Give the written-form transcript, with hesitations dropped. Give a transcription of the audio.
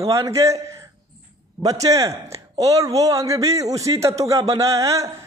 भगवान के बच्चे हैं और वो अंग भी उसी तत्व का बना है।